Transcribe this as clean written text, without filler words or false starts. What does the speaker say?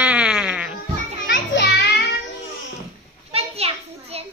颁奖，颁奖时间。